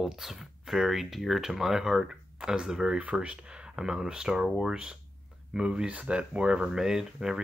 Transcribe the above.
Holds very dear to my heart as the very first amount of Star Wars movies that were ever made and everything.